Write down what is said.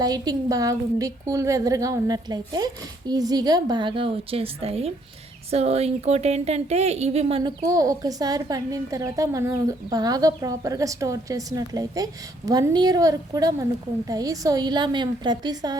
Lighting బాగుండి cool వెదర్గా ఉన్నట్లయితే ఈజీగా బాగా వచ్చేస్తాయి. సో ఇంకోటి ఏంటంటే ఇవి మనకు ఒకసారి పండిన తర్వాత మనం బాగా ప్రాపర్గా స్టోర్ చేసినట్లయితే 1 ఇయర్ వరకు కూడా మనకు ఉంటాయి. సో ఇలా మేము ప్రతిసారి.